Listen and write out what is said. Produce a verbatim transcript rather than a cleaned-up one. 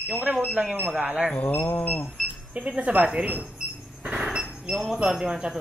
Yung remote lang yung mag-a-alarm. Oh. Tipid na sa battery. Yung motor, di man siya.